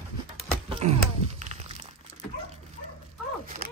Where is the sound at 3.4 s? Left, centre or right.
Centre.